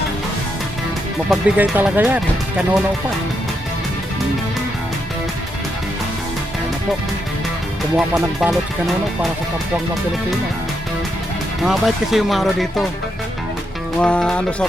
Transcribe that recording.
Mapagbigay talaga yan. Kanono pa. Ano po. Kumuha pa ng balot si Kanono para sa kapwang mga Pilipino. Mga bait kasi yung mga ano dito. Mga ano sa